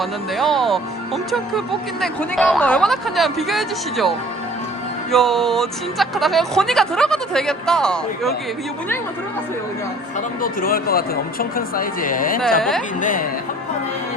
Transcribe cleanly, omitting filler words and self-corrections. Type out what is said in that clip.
왔는데요. 엄청 큰 뽑기인데 고니가 한번 얼마나 큰지 한번 비교해 주시죠. 야, 진짜 크다. 그냥 고니가 들어가도 되겠다. 그러니까. 여기 이 문양이만 들어가세요, 그냥. 사람도 들어갈 것 같은 엄청 큰 사이즈의 네. 자, 뽑기인데 한 판에.